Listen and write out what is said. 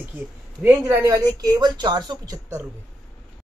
देखिए रेंज रहने वाली है केवल 475 रुपए।